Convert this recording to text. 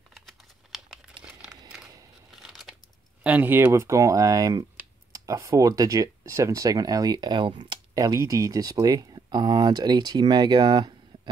And here we've got a 4-digit 7-segment LED display and an ATmega.